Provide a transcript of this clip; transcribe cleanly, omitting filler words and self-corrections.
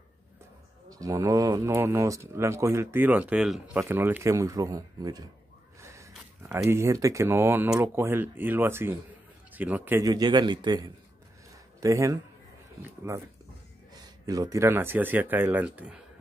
Como no le han cogido el tiro, entonces para que no le quede muy flojo, miren. Hay gente que no lo coge el hilo así, sino que ellos llegan y tejen. Tejen y lo tiran así hacia acá adelante.